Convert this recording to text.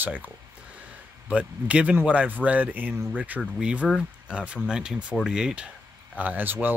Cycle. But given what I've read in Richard Weaver from 1948, as well